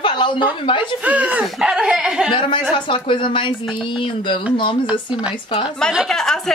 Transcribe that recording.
Falar o nome mais difícil. Não era mais fácil falar coisa mais linda, os nomes assim mais fáceis. Mas é que as